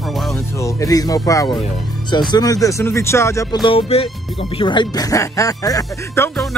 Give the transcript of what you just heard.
For a while until it needs more power. Yeah. So as soon as we charge up a little bit, we're gonna be right back. Don't go.